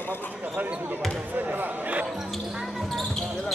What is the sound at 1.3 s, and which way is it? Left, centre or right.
Basketball bounce, right.